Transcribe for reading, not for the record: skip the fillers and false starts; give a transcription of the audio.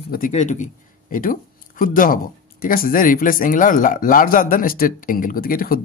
গতিকে এইটো কি? এইটো শুদ্ধ হ'ব, ঠিক আছে, যে reflex angle are larger than straight angle। গতিকে এইটো শুদ্ধ।